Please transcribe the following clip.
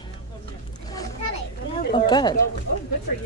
Oh, good.